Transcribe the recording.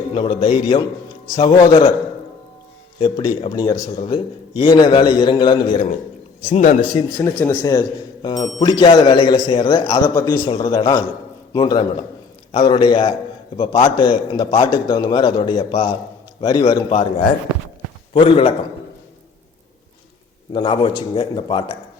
நம்மளோட தைரியம். சகோதரர் எப்படி அப்படிங்கிற சொல்கிறது. ஈன வேலை இரங்கலன்னு வீரமே. அந்த சின்ன சின்ன பிடிக்காத வேலைகளை செய்கிறத அதை பற்றியும் சொல்கிறது இடம் அது மூன்றாம் இடம். அதனுடைய இப்போ பாட்டு, அந்த பாட்டுக்கு தகுந்த மாதிரி அதோடைய வரி வரும் பாருங்கள். பொருள் விளக்கம் இந்த ஞாபகம் வச்சுக்கோங்க இந்த பாட்டை.